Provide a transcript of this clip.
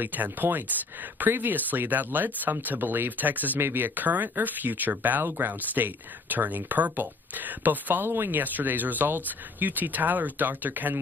10 points. Previously, that led some to believe Texas may be a current or future battleground state, turning purple. But following yesterday's results, UT Tyler's Dr. Ken